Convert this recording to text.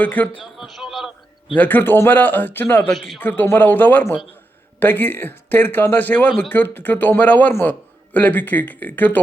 Kürt Yaklaşık olarak ya Kürt Omera Çınar'da Kürt Omera orada var mı? Peki Terkan'da şey var mı? Kürt Omera var mı? Öyle bir köy. Kürt.